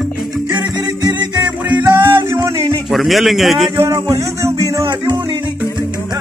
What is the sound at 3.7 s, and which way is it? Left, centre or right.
Music, right.